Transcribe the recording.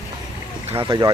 ลูกค้าทยอย